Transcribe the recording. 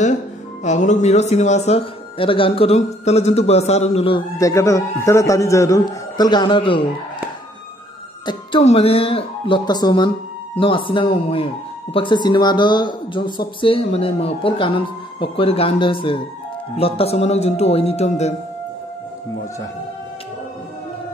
Ngoluk Miro cinema sok eta gan ko dung, télé juntu basa dung nolu background, télé tani jadung, télé gana do. Ekdom mane lotta soman, no asinang omoy. Supak sé cinema do sobse mane mépol kanam okkoi gan dé sé. Lotta somanok juntu oinitom dé. Moja.